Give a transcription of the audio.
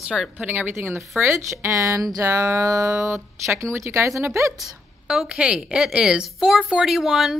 Start putting everything in the fridge and check in with you guys in a bit. Okay, it is 4:41.